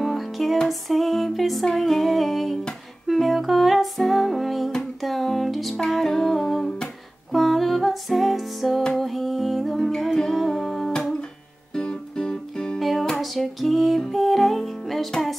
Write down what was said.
Que eu sempre sonhei. Meu coração então disparou quando você sorrindo me olhou. Eu acho que pirei, meus pés.